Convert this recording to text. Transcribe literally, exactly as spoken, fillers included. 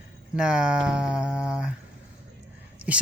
Na.